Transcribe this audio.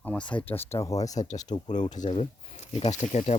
আমার সাইট্রাসটা হয়, সাইট্রাসটা উপরে উঠে যাবে। এই গাছটা কেটে।